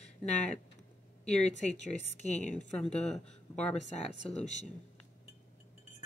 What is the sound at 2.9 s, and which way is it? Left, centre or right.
Speech, centre.